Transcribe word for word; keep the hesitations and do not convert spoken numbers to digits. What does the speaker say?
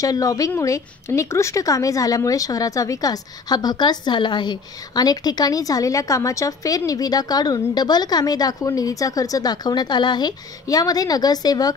लॉबिंगमुळे निकृष्ट कामे झाल्यामुळे शहराचा विकास हा भकास झाला आहे. अनेक ठिकाणी झालेल्या कामाच्या फेरनिविदा काढून डबल कामे दाखवून निधीचा खर्च दाखवण्यात आला आहे. यामध्ये नगरसेवक.